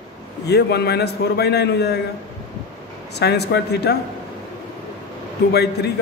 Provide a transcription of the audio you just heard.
ये 1 minus 4 by 9 हो जाएगा। Sine square theta 2 by 3।